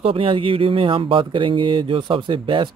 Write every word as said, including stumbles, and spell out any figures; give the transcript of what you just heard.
तो अपनी आज की वीडियो में हम बात करेंगे जो सबसे बेस्ट।